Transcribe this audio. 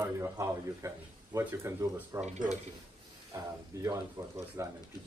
You how you can, what you can do with probability beyond what was done in.